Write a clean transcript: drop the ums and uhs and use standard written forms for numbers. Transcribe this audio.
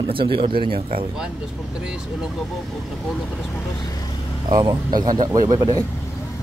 Ano sa order niyo kahoy? 1, 2 por 3, ulong gabok, ug napulo ka 2 por 2. Ah, mo, naghanda, way pa dai.